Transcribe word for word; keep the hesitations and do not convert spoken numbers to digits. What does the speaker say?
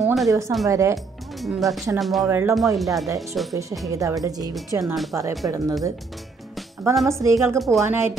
മൂന്ന് ദിവസം വരെ ഭക്ഷണമോ വെള്ളമോ ഇല്ലാതെ സൂഫി ഷഹീദ് അവിടെ ജീവിച്ചു എന്നാണ് പറയപ്പെടുന്നത്. അപ്പോൾ നമ്മൾ സ്ത്രീകൾക്ക് പോകാനായിട്ട്.